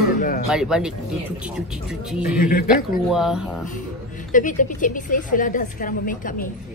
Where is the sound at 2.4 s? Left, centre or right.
Left.